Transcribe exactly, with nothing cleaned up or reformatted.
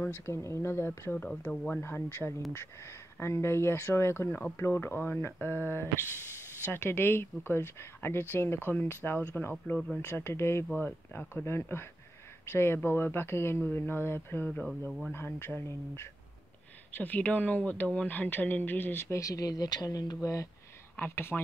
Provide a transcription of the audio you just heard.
Once again, another episode of the One Hand Challenge. And uh, yeah, sorry I couldn't upload on uh, Saturday, because I did say in the comments that I was gonna upload on Saturday, but I couldn't. So yeah, but we're back again with another episode of the One Hand Challenge. So if you don't know what the One Hand Challenge is, it's basically the challenge where I have to find